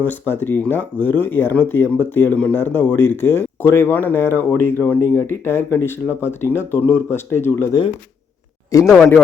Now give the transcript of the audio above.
Hours பார்த்துட்டிங்கன்னா வெறும் 287 மணி நேரம் தான் ஓடி இருக்கு. குறைவான நேரம் ஓடி இருக்கிற வண்டிங்காட்டி டயர் கண்டிஷன்லாம் பார்த்துட்டிங்கன்னா 90% உள்ளது. இந்த வண்டியோட.